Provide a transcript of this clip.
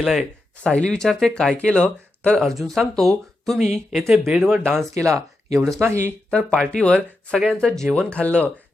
केलंय. सायली विचारते, काय केलं? तर अर्जुन सांगतो, तुम्ही येथे बेडवर डान्स केला, एवढंच नाही तर पार्टीवर सगळ्यांचं जेवण खाल्लं.